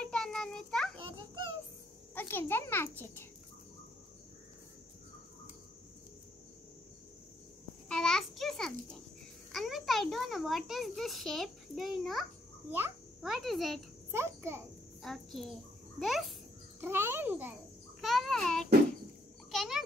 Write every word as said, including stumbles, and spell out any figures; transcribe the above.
Turn, Anvita? Here it is. Okay, then match it. I'll ask you something. Anvita, I don't know what is this shape. Do you know? Yeah. What is it? Circle. Okay. This? Triangle. Correct. Can you